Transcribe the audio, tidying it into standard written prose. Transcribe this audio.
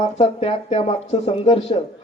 मागचा त्याग, त्यामागचा संघर्ष.